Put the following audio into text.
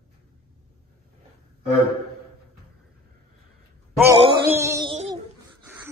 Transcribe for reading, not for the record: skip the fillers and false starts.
Hey. Oh!